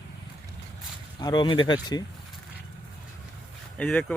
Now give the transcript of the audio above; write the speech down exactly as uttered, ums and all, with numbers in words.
আরও আমি দেখাচ্ছি, এই যে দেখতে।